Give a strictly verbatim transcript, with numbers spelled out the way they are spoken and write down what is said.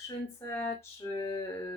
Skrzynce, czy